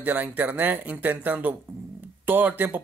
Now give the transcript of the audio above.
De la internet, intentando todo el tiempo.